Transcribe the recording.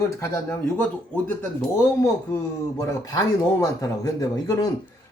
가져왔냐면 이것도 어쨌든 너무 그 뭐랄까 방이 너무 많더라고, 현대방. 이거는.